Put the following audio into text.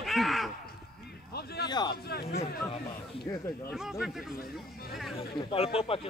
Ja. Nie tego, ale popatrz.